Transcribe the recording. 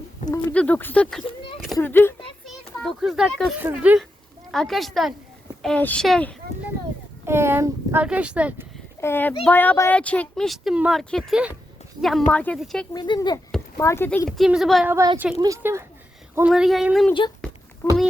Bu video 9 dakika sürdü. 9 dakika sürdü. Arkadaşlar baya baya çekmiştim marketi. Yani marketi çekmedim de markete gittiğimizi baya baya çekmiştim. Onları yayınlamayacağım. Bunu